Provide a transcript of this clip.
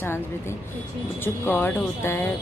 Chance भी थे। जो कर्ड होता है।